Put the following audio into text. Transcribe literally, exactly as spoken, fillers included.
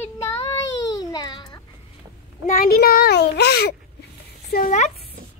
Nine. ninety-nine. So that's